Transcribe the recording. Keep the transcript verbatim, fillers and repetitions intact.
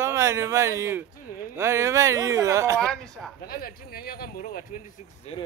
Mani Man U. Mani Man U. Number one sha. Ndakaza timu yenyu yakamborohwa twenty-six zero.